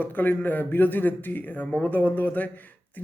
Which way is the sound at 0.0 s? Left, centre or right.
Left.